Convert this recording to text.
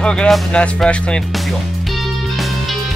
Hook it up with nice, fresh, clean fuel.